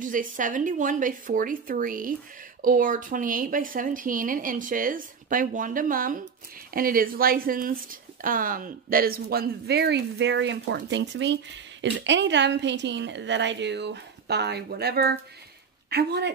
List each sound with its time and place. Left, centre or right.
0.0 s a woman's voice: right